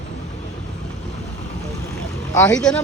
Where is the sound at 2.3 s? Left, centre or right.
Centre.